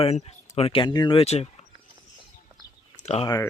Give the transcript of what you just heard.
পারেন, ওখানে ক্যান্টিন রয়েছে। আর।